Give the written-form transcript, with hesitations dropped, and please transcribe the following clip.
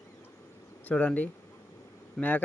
చూడండి, మేక.